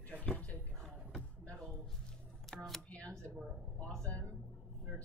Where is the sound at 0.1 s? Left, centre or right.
Centre.